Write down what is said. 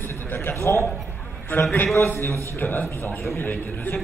C'était à 4 ans. Cheval précoce et aussi tenace, Byzantium, il a été deuxième.